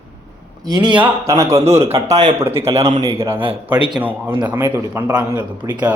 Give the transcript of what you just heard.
இனியா தனக்கு வந்து ஒரு கட்டாயப்படுத்தி கல்யாணம் பண்ணி வைக்கிறாங்க, படிக்கணும், அந்த சமயத்தை இப்படி பண்ணுறாங்கிறது பிடிக்காத.